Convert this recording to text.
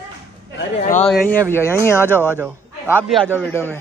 हाँ यही है भैया, यही है, आ जाओ आ जाओ, आप भी आ जाओ वीडियो में।